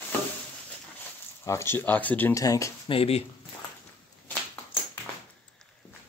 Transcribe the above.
Oxygen tank, maybe.